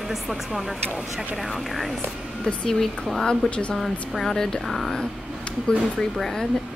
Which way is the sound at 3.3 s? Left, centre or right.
Left.